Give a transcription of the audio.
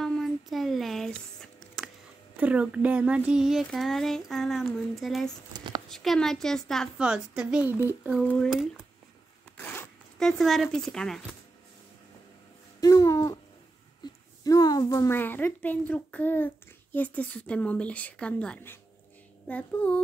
Am înțeles. Truc de magie care l-am înțeles. Și cam acesta a fost videoul. Stai să vă arăt pisica mea. Nu vă mai arăt pentru că este sus pe mobilă și cam doarme. Vă pup!